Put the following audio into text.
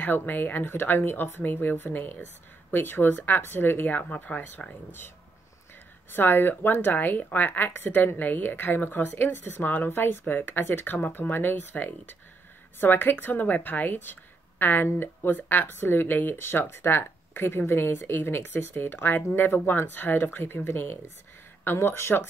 Help me and could only offer me real veneers, which was absolutely out of my price range. So one day I accidentally came across InstaSmile on Facebook as it had come up on my newsfeed. So I clicked on the webpage and was absolutely shocked that clipping veneers even existed. I had never once heard of clipping veneers. And what shocked